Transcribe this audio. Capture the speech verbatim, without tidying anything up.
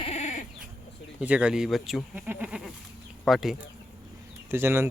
हिच्या खाली बच्चू पाठे. त्याच्यानंतर.